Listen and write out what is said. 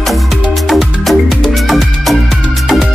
(no speech)